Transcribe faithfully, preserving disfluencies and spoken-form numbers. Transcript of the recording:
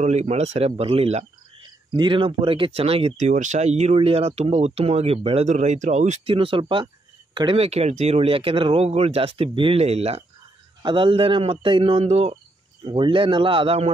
ಮಳೆ ಸರಿಯಾಗಿ ಬರಲಿಲ್ಲ. ನೀರಿನ ಪೂರೈಕೆ ಚೆನ್ನಾಗಿತ್ತು ಈ ವರ್ಷ. ಈರುಳ್ಳಿಯನ್ನು ತುಂಬ ಉತ್ತಮವಾಗಿ ಬೆಳೆದ್ರು ರೈತರು. ಔಷಧಿನೂ ಸ್ವಲ್ಪ ಕಡಿಮೆ ಕೇಳ್ತು ಈರುಳ್ಳಿ, ಯಾಕೆಂದರೆ ರೋಗಗಳು ಜಾಸ್ತಿ ಬೀಳಲೇ ಇಲ್ಲ. ಅದಲ್ದೇ ಮತ್ತು ಇನ್ನೊಂದು ಒಳ್ಳೆಯ ನೆಲ ಹದ.